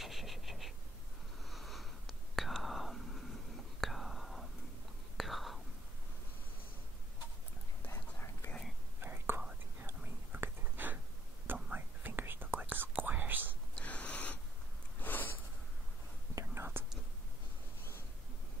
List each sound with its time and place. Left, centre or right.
0.0 s a sound: centre
1.5 s whispering: centre
7.8 s whispering: left
9.0 s whispering: right
13.7 s a sound: centre
16.3 s whispering: right